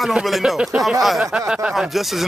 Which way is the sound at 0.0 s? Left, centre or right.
Centre.